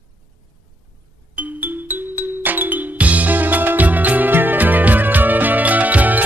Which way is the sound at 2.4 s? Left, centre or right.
Right.